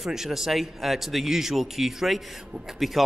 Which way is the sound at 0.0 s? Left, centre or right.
Centre.